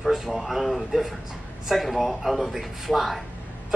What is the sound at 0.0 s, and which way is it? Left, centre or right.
A man's voice, centre.